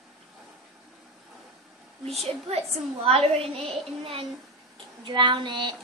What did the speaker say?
We should put some water in it and then drown it.